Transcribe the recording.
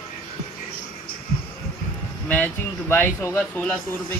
Matching 22 होगा, 1600 रुपये।